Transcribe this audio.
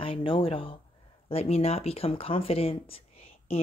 I know it all. Let me not become confident.